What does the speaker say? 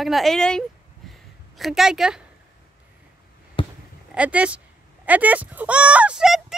Naar 1-1. Gaan kijken. Het is. Oh, City!